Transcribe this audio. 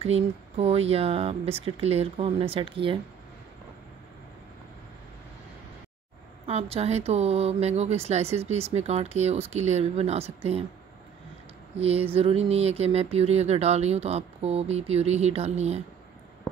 Cream को या biscuit की लेयर को हमने सेट किया है। आप चाहें तो मैंगो के स्लाइसेस भी इसमें काट के उसकी लेयर भी बना सकते हैं। ये ज़रूरी नहीं है कि मैं प्यूरी अगर डाल रही हूँ तो आपको भी प्यूरी ही डालनी है।